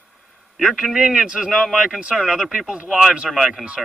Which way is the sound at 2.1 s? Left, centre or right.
Centre.